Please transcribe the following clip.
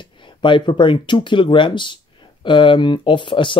By preparing 2 kilograms of a